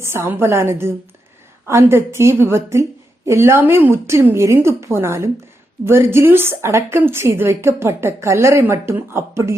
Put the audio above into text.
சாம்பலானது. அந்த தீ விபத்தில் எல்லாமே முற்றிலும் எரிந்து போனாலும் வெர்ஜிலியூஸ் அடக்கம் செய்து வைக்கப்பட்ட கல்லறை மட்டும் அப்படி.